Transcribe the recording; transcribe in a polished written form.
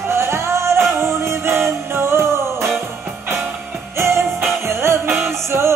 But I don't even know if you love me so.